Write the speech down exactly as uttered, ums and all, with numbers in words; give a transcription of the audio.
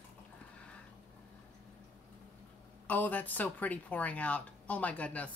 Oh, that's so pretty pouring out. Oh my goodness.